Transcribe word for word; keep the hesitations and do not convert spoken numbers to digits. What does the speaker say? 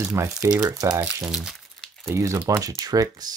This is my favorite faction. They use a bunch of tricks.